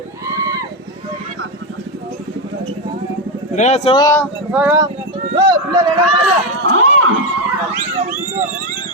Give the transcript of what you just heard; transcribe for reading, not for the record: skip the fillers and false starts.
రే శివ. ఆ!